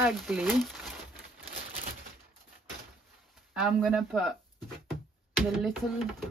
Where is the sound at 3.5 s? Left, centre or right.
Centre.